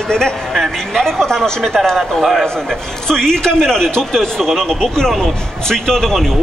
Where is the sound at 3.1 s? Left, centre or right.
Centre.